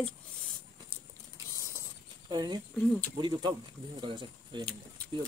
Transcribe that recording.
भुँडी दुख्छ हौ।